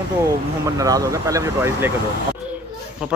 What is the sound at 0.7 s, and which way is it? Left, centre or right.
A man's voice, centre.